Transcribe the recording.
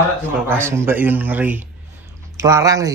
Kulkas Mbak Yun ngeri. Larang.